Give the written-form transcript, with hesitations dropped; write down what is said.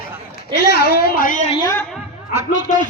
એટલે આવું મારી અહીંયા આટલું જ કહું.